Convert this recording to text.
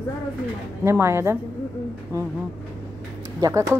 Зараз немає. Немає, да? Угу. Дякую. А коли